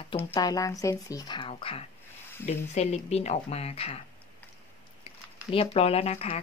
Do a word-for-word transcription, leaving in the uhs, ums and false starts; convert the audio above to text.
ตรงใต้ล่างเส้นสีขาวค่ะ ดึงเส้นริบบิ้นออกมาค่ะ เรียบร้อยแล้วนะคะ